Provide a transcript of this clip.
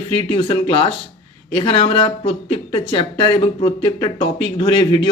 Free tuition class. এখানে আমরা প্রত্যেকটা চ্যাপ্টার এবং প্রত্যেকটা টপিক ধরে ভিডিও।